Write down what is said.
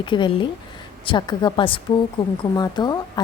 వెళ్ళి చక్కగా పసుపు కుంకుమతో.